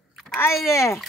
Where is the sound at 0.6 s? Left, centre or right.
Left.